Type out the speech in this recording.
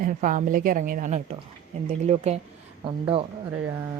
ഫാമിലേക്ക് ഇറങ്ങിയതാണ് കേട്ടോ. എന്തെങ്കിലുമൊക്കെ ഉണ്ടോ?